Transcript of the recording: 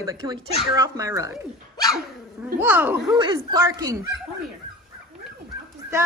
But can we take her off my rug? Whoa, who is barking? Come here.